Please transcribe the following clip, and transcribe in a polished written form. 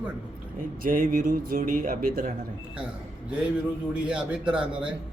वाट बघतोय. जय वीरू जोडी अभेद राहणार आहे. हां, जय विरू जोडी हे अभेद्य राहणार आहे.